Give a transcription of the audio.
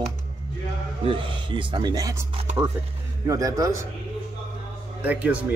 Jeez, I mean, that's perfect. You know what that does? That gives me